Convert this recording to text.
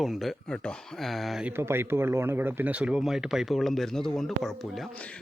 ഉണ്ട് കേട്ടോ. ഇപ്പോൾ പൈപ്പ് വെള്ളമാണ് ഇവിടെ. പിന്നെ സുലഭമായിട്ട് പൈപ്പ് വെള്ളം വരുന്നത് കൊണ്ട് കുഴപ്പമില്ല.